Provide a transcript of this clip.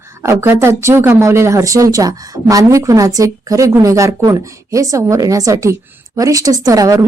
अपघातात जीव गमावलेल्या हर्षलच्या मानवी खुनाचे खरे गुन्हेगार कोण हे समोर येण्यासाठी वरिष्ठ स्तरावरून.